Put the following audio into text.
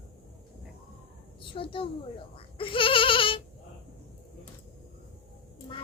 ছোট বড় মা।